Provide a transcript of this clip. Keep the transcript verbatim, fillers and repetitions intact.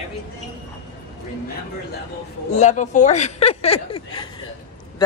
Everything. Remember level four. Level four. Yep, that's the.